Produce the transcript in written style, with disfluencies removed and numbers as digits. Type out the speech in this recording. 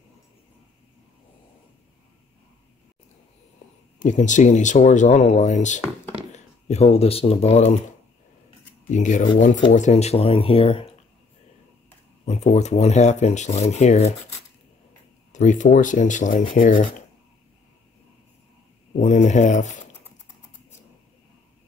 You can see in these horizontal lines, you hold this in the bottom, you can get a 1/4 inch line here, 1/4, 1/2 inch line here, 3/4 inch line here, 1 1/2,